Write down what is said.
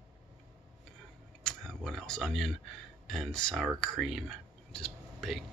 What else? Onion and sour cream. Just baked.